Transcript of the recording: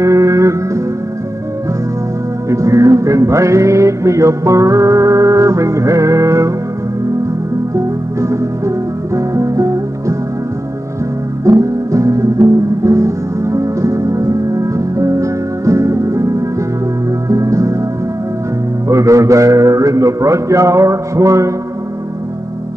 If you can paint me a Birmingham. Put her there in the front yard swing.